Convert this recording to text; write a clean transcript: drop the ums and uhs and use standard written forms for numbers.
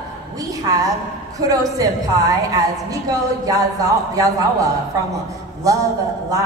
We have Koro Senpai as Nico Yazawa from Love Live.